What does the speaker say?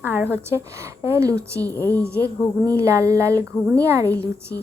আর হচ্ছে লুচি। এই যে ঘুগনি, লাল লাল ঘুগনি আর এই লুচি।